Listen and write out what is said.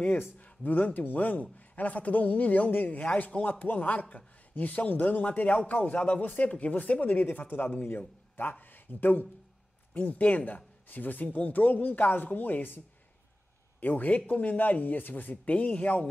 Mês, durante um ano, ela faturou R$ 1 milhão com a tua marca. Isso é um dano material causado a você, porque você poderia ter faturado 1 milhão, tá? Então, entenda, se você encontrou algum caso como esse, eu recomendaria, se você tem realmente